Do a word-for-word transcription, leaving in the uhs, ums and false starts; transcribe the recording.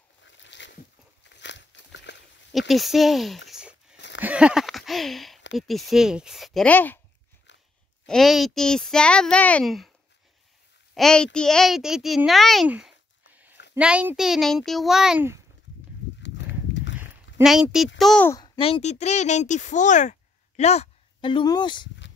eighty-six. eighty-six. Tere. eighty-seven. eighty-eight, eighty-nine, ninety, ninety-one, ninety-two, ninety-three, ninety-four. La, nalumos.